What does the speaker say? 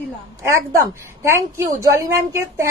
একদম। Thank you Jolly ম্যামকে।